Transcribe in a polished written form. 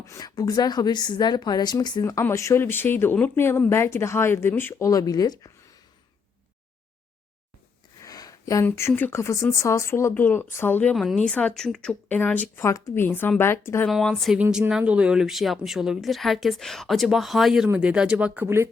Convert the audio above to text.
Bu güzel haberi sizlerle paylaşmak istedim ama şöyle bir şeyi de unutmayalım. Belki de hayır demiş olabilir. Yani çünkü kafasını sağa sola doğru sallıyor ama Nisa çünkü çok enerjik, farklı bir insan. Belki de hani o an sevincinden dolayı öyle bir şey yapmış olabilir. Herkes acaba hayır mı dedi, acaba kabul